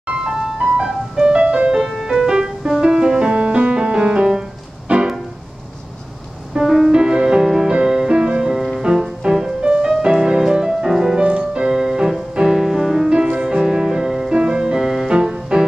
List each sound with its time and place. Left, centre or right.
0.1 s ice cream truck: centre
1.2 s music: right
1.7 s music: centre
4.9 s music: right
6.5 s music: centre
9.3 s music: centre; by 11.7 s right
11.7 s music: centre
13.1 s music: right
14.3 s music: right
14.8 s music: centre